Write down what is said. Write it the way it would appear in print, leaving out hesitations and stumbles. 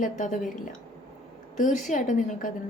എത്താതെ വരില്ല. തീർച്ചയായിട്ടും നിങ്ങൾക്കതിന്.